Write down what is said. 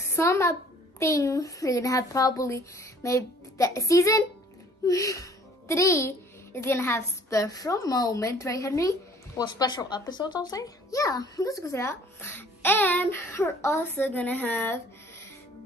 Some things are gonna have probably maybe that season 3 is gonna have special moments, right, Henry? Well, special episodes, I'll say. Yeah, I'm just gonna say that. And we're also gonna have